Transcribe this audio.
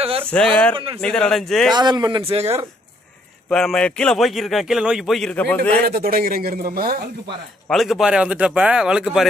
சேகர் நீ தான் அடைஞ்சு. காதல் மன்னன் சேகர். இப்ப நம்ம கீழே போய்க்கிட்டு இருக்கோம், கீழே நோக்கி போய்க்கிட்டு இருக்க போது பயணத்தை தொடங்குறேங்க இருந்து நம்ம வழுக்கு பாறை வந்துட்டப்ப வழுக்கு பாறை.